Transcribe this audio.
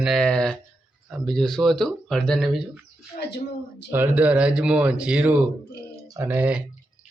અને બીજું શું હતું? હળદર ને બીજું? હળદર, અજમો, જીરું અને.